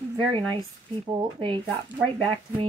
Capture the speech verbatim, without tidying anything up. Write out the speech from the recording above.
Very nice people. They got right back to me.